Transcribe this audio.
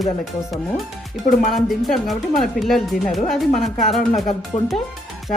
కోసము. ఇప్పుడు మనం తింటాం కాబట్టి మన పిల్లలు తినరు. అది మనం కారంలో కలుపుకుంటే.